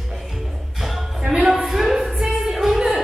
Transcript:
Wir haben hier noch 15 Sekunden.